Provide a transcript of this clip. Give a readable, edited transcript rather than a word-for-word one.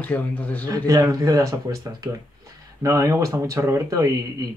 Entonces es lo que El anuncio de las apuestas, claro. No, a mí me gusta mucho Roberto y